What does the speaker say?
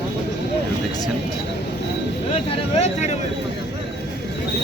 দেখছেন।